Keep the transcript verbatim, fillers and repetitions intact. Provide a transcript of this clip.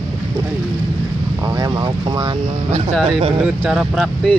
Oke, mau kemana? Mencari belut cara praktis.